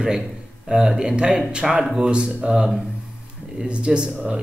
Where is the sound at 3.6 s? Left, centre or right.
Right.